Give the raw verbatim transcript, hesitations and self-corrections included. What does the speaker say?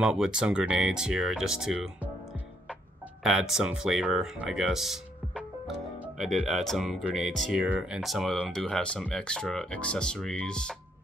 Up with some grenades here just to add some flavor, I guess. I did add some grenades here, and some of them do have some extra accessories.